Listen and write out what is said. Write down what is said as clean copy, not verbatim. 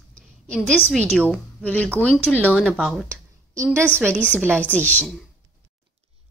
In this video, we will going to learn about Indus Valley Civilization.